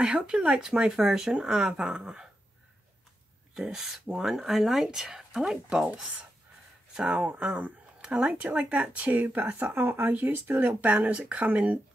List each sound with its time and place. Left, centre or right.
0.0 s speech: centre
3.7 s speech: centre
7.1 s speech: right
9.8 s speech: right
10.8 s speech: right